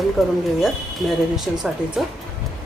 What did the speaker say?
करून घेऊयात मॅरिनेशनसाठीचं.